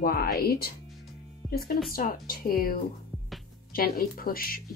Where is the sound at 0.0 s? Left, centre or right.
Left.